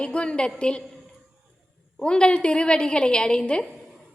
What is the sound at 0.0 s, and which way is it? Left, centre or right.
Speech, centre.